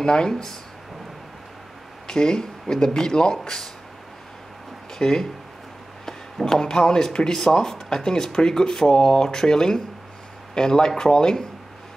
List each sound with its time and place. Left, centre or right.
0.0 s speech: left
0.3 s speech: centre
2.0 s speech: left
4.9 s speech: centre